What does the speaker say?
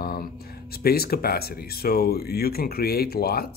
Space capacity. So you can create lots.